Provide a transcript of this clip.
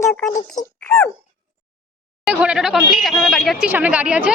করেছি খুব। ঘোরা টোরা কমপ্লিট, এখন আমরা বাড়ি যাচ্ছি, সামনে গাড়ি আছে।